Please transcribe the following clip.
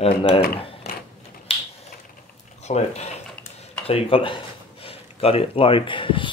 And then clip. So you've got it like